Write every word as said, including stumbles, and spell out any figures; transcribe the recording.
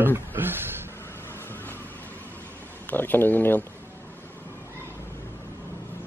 Där är kaninen igen.